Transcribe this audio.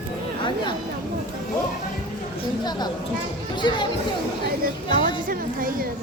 아니야. 괜찮아. 조심해, 밑에. 아, 이제 나머지 세 명 다 이겨야 돼.